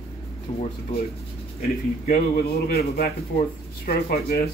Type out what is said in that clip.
towards the blue. And if you go with a little bit of a back and forth stroke like this,